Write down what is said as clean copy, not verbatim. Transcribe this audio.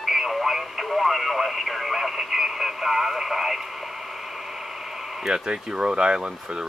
1-1 Western Massachusetts on the side. Yeah, thank you, Rhode Island, for the